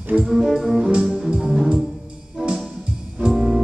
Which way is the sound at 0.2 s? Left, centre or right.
Centre.